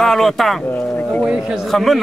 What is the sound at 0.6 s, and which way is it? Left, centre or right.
Speech, left.